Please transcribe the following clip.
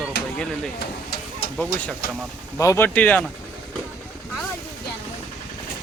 रुपये गेलेले. बघू शकता मला. भाऊपट्टी द्या ना.